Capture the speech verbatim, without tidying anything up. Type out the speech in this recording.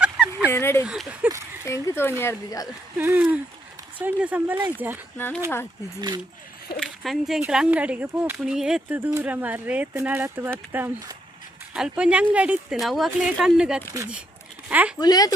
ನೆನಡೆ ಎಂಕ್ ತೋನಿ ಅರ್ದಿ ಜಾಲ. ಹ್ಮ್ ಸೊನ್ನೆ ಸಂಬಳ ಇಜ್ಜ? ನನಲ ಆತಿಜಿ. ಅಂಚೆಂಕ್ಲ ಅಂಗಡಿಗೆ ಪೋಪುನಿ ಏತು ದೂರ ಮಾರ್ರೆ, ಏತು ನಡತು ಬತ್ತಂ. ಅಲ್ಪ ಒಂಜಿ ಅಂಗಡಿ ಇತ್ತು, ನಾವು ಅಕ್ಲೆ ಕಣ್ಣು ಗತ್ತಿಜಿ. ಆ. ಉಲೇತು.